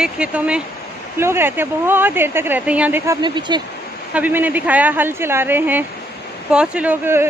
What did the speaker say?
खेतों में लोग रहते हैं, बहुत देर तक रहते हैं। यहाँ देखा आपने पीछे अभी मैंने दिखाया, हल चला रहे हैं बहुत से लोग।